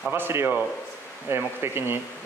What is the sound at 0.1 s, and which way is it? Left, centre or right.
Speech, right.